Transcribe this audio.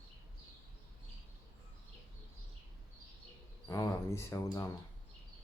Dobra, misja udana.